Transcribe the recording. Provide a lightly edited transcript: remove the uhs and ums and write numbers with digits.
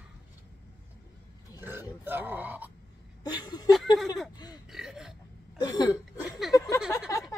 You got him.